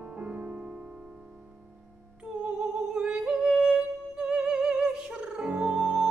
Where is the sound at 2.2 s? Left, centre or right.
Centre.